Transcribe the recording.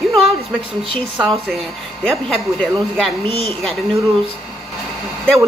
You know, I'll just make some cheese sauce and they'll be happy with that. As long as you got meat, you got the noodles, they will.